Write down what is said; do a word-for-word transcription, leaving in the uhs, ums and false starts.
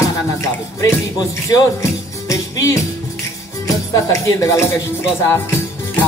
Prendi posizione, respiri, non state attento che allora che cosa.